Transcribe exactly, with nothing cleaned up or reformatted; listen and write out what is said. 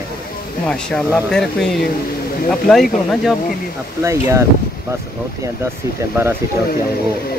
माशाल्लाह, फिर कोई अप्लाई करो ना जॉब के लिए। अप्लाई यार बस होती हैं दस सीटें बारह सीटें होती हैं वो।